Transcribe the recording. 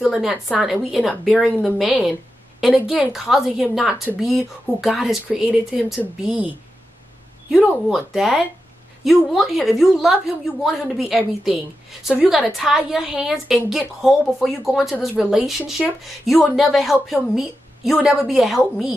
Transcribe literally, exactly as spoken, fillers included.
Feeling that sign, and we end up burying the man. And again, causing him not to be who God has created him to be. You don't want that. You want him. If you love him, you want him to be everything. So if you gotta tie your hands and get whole before you go into this relationship, you will never help him meet. You will never be a help me.